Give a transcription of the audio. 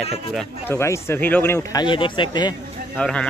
था पूरा। तो गाइस सभी लोग ने उठाई है, देख सकते हैं। और हम।